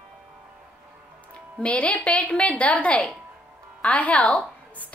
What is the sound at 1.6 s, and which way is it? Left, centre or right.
A woman's voice, left.